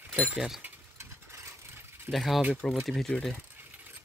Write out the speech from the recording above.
Take care. দেখা হবে পরবর্তী ভিডিওতে।